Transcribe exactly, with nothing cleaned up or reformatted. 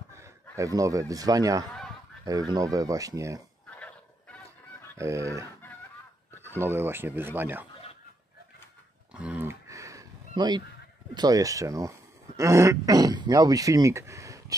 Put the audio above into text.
w nowe wyzwania, w nowe właśnie, w nowe właśnie wyzwania. No i co jeszcze? No. Miał być filmik.